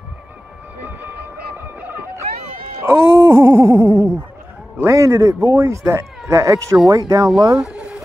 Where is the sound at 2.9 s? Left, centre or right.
Right.